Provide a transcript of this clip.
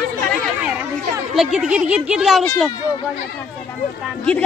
ल गीत गीत गीत गीत गाउनुहोस् ल। गीत।